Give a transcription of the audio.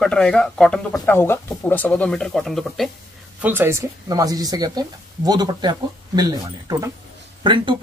Cut रहेगा, cotton दुपट्टा होगा तो पूरा 2.25 मीटर कॉटन दुपट्टे फुल साइज के, नमाजी जिसे कहते हैं, वो दुपट्टे आपको मिलने वाले हैं। Total print to.